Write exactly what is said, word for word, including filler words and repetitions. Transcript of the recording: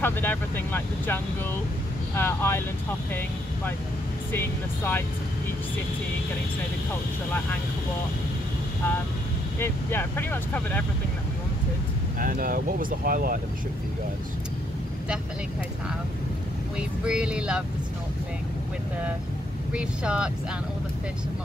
Covered everything like the jungle, uh, island hopping, like seeing the sights of each city, getting to know the culture like Angkor Wat. Um, it yeah, pretty much covered everything that we wanted. And uh, what was the highlight of the trip for you guys? Definitely Koh Tao. We really loved the snorkeling with the reef sharks and all the fish and